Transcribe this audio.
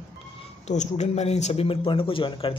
तो स्टूडेंट मैंने इन सभी मिड पॉइंट को ज्वाइन कर दिया।